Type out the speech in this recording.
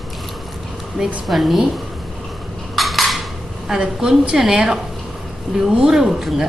Mix பண்ணி அதை கொஞ்ச நேரம் இப்படி ஊற விட்டுருங்க.